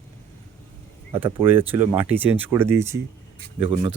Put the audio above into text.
পাতা পড়ে যাচ্ছিলো, মাটি চেঞ্জ করে দিয়েছি। দেখুন নতুন।